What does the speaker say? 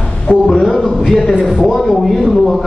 cobrando via telefone ou indo no local.